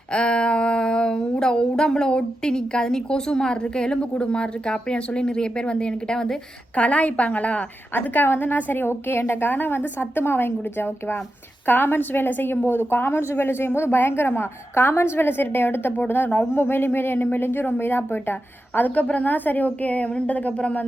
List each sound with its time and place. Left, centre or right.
0.1 s a sound: left
4.2 s speech: left
6.7 s a woman's voice: left
7.9 s a woman's voice: left
8.3 s a woman's voice: left
11.6 s a woman's voice: left
16.5 s a woman's voice: left